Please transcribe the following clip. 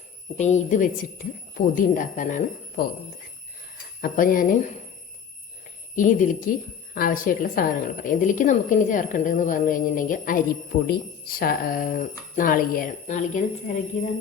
അപ്പം ഇനി ഇത് വെച്ചിട്ട് പൊതി ഉണ്ടാക്കാനാണ് പോകുന്നത്. അപ്പോൾ ഞാൻ ഇനി ഇതിലേക്ക് ആവശ്യമായിട്ടുള്ള സാധനങ്ങൾ പറയാം. ഇതിലേക്ക് നമുക്കിനി ചേർക്കേണ്ടതെന്ന് പറഞ്ഞു കഴിഞ്ഞിട്ടുണ്ടെങ്കിൽ അരിപ്പൊടി, നാളികേരം ചിരകിയതാണ്.